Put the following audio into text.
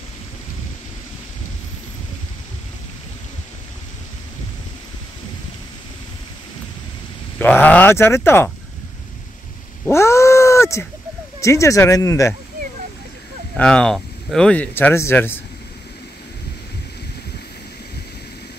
와, 잘했다. 와, 진짜 잘했는데. 잘했어, 잘했어.